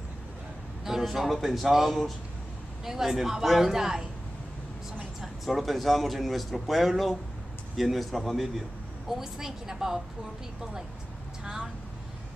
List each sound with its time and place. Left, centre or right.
0.8 s speech: centre
5.2 s speech: centre
11.4 s speech: centre